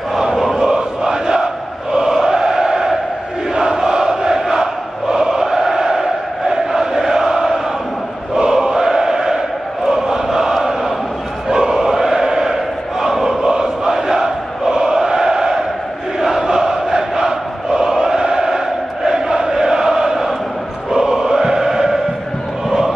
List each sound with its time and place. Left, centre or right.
0.1 s chant: centre
0.5 s chant: right
3.5 s a sound: right
4.4 s chant: centre
13.0 s crowd: centre
14.0 s chant: centre
16.4 s crowd: right
19.0 s chant: right
20.9 s choir: right